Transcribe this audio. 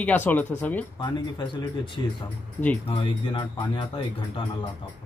क्या सहूलत है साहब ये? पानी की फैसिलिटी अच्छी है साहब। जी। हाँ, एक दिन आठ पानी आता है, एक घंटा नल आता।